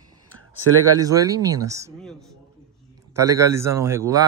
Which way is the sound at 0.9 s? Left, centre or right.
Centre.